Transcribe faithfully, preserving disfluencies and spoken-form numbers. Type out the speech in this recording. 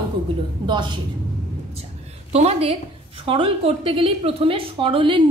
অঙ্কগুলো দশের। আচ্ছা, তোমাদের সরল করতে গেলেই প্রথমে সরলের।